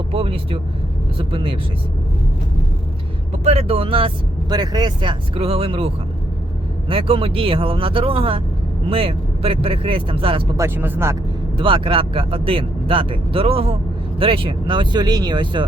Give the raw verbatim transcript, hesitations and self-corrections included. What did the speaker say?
Повністю зупинившись. Попереду у нас перехрестя з круговим рухом, на якому діє головна дорога. Ми перед перехрестям зараз побачимо знак два крапка один "Дати дорогу". До речі, на оцю лінію ось.